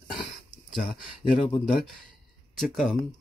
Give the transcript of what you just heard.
자, 여러분들 지금.